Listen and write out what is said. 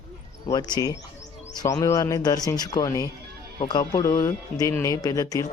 వచ్చి స్వామివారిని దర్శించుకొని ఒకప్పుడు దీన్ని పెద్ద తీర్థ.